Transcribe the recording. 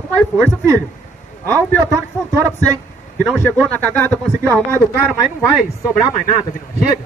Com mais força, filho. Olha o Biotônico Fontoura pra você, hein? Que não chegou na cagada, conseguiu arrumar do cara, mas não vai sobrar mais nada, filho. Chega.